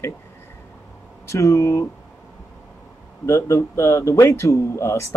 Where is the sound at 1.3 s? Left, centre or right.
Left.